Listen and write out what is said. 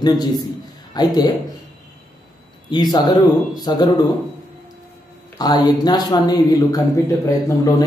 యజ్ఞం చేసి. అయితే ఈ సగరుడు ఆ యజ్ఞాశ్వాన్ని వీళ్ళు కనిపెట్టే ప్రయత్నంలోనే.